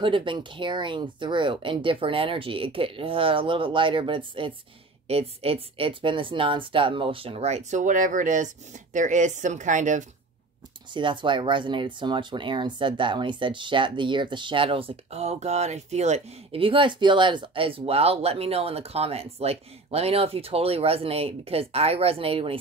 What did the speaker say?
Could have been carrying through in different energy. It could a little bit lighter, but it's been this nonstop motion, right? So whatever it is, there is some kind of, see, that's why it resonated so much when Aaron said that, when he said the year of the shadow, I was like, oh God, I feel it. If you guys feel that as well, let me know in the comments. Like, let me know if you totally resonate, because I resonated when he